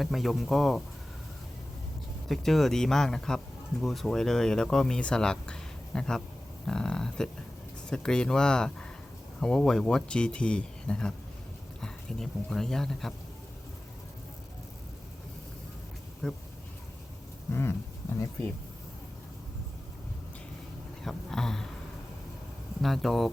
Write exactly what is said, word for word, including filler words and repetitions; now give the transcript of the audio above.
ม็ดมะยมก็ texture ดีมากนะครับ ดูสวยเลย แล้วก็มีสลักนะครับ สกรีนว่า Huawei Watch จี ที นะครับ ทีนี้ผมขออนุญาตนะครับ ปึ๊บ อืม อันนี้ฟิล์ม นะครับ อ่า หน้าจอ